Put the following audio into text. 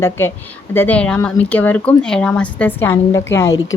അതായത് മിക്കവർക്കും ഏഴാം മാസത്തെ സ്കാനിങ്ങിലൊക്കെ ആയിരിക്കും.